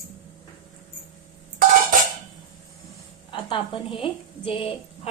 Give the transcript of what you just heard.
आता आपण हे जे